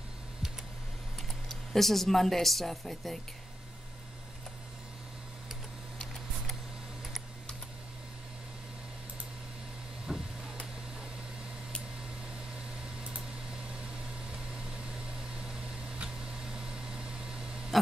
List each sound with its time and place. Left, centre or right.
1.7 s a woman's voice: centre
10.1 s vehicle: centre
13.5 s vehicle: right
14.3 s a sound: centre